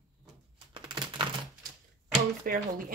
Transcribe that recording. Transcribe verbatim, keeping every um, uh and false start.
Holy Spirit, Holy